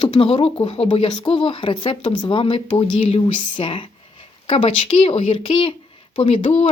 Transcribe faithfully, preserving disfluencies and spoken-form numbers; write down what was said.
Наступного року обов'язково рецептом з вами поділюся. Кабачки, огірки, помідори.